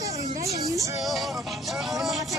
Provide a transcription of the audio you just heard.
Gaya nyo. May mga.